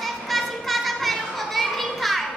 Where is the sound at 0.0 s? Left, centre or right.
Centre.